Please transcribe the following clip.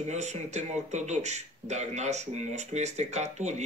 Meu suntem ortodoxi, dar nașul nostru este catolic.